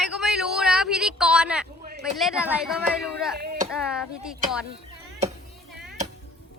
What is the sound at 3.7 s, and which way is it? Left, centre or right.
Speech, centre.